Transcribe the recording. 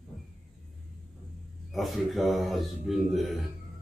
Africa has been the